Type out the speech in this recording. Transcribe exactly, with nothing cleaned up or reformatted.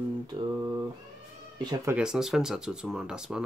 Und äh, ich habe vergessen, das Fenster zuzumachen. Das war